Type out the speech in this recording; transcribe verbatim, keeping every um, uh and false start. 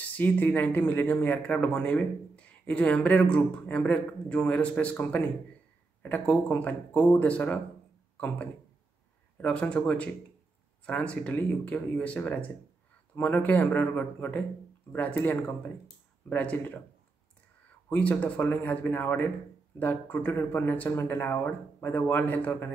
C three ninety Millennium aircraft ବନେଇବେ। ଏଇ ଯେଉଁ ଏମ୍ବ୍ରେର ଗ୍ରୁପ୍, ଏମ୍ବ୍ରେର ଯେଉଁ ଏରୋସ୍ପେସ୍ କମ୍ପାନୀ, ଏଟା କେଉଁ କମ୍ପାନୀ, କେଉଁ ଦେଶର କମ୍ପାନୀ? ଏଟା ଅପସନ୍ ସବୁ ଅଛି France, Italy, U K, U S A, Brazil. ତ ମନେ ରଖିବେ, ଏମ୍ବ୍ରେର ଗୋଟେ ବ୍ରାଜିଲିଆନ୍ କମ୍ପାନୀ, ବ୍ରାଜିଲର। Which of the following has been awarded the twenty twenty-four Nelson Mandela Award by the World Health Organization?